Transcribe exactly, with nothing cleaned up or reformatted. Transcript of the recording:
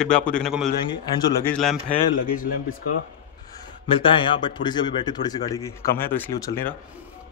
भी आपको देखने को मिल जाएंगी। एंड जो लगेज लैंप है, लगेज लैंप इसका मिलता है यहाँ, बट थोड़ी सी अभी बैटरी थोड़ी सी गाड़ी की कम है तो इसलिए वो चल नहीं रहा।